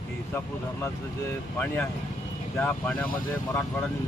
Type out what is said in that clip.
की इसापूर धरणाचं जे पाणी आहे त्या पाण्यामध्ये मराठवाडा आणि